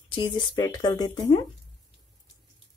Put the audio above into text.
चीज़ spread कर देते हैं।